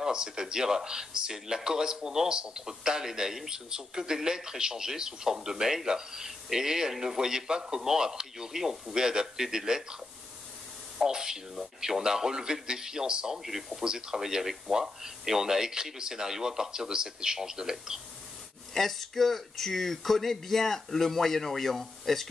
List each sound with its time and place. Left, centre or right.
0.0 s speech: centre
11.0 s speech: centre
13.4 s speech: centre
13.8 s speech: centre
18.7 s speech: centre